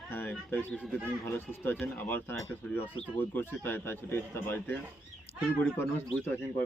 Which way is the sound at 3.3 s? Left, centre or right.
Left.